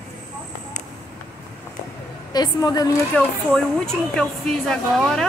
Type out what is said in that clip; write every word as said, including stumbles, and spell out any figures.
Esse modelinho que eu foi o último que eu fiz agora.